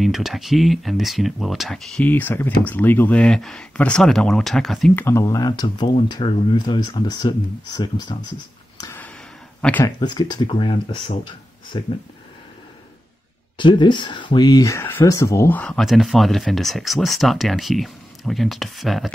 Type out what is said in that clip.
In to attack here, and this unit will attack here, so everything's legal there. If I decide I don't want to attack, I think I'm allowed to voluntarily remove those under certain circumstances. Okay, let's get to the ground assault segment. To do this, we first of all identify the defender's hex. So let's start down here. We're going to